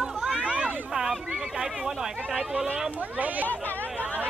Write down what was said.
พี่เปล่าพี่กระจายตัวหน่อยกระจายตัวล้อมล้อม